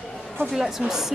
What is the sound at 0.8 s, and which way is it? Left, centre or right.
Speech, centre.